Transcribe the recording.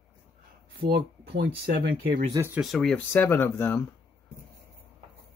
4.7K resistor, so we have 7 of them.